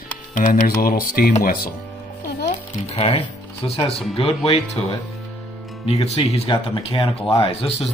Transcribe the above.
And then there's a little steam whistle. Okay, so this has some good weight to it. And you can see he's got the mechanical eyes. This is